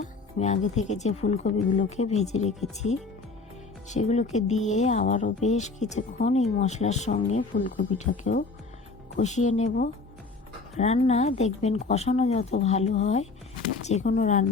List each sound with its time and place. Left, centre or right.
0.0 s speech: left